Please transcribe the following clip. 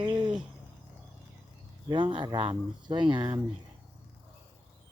เหลืองอร่ามสวยงามนี่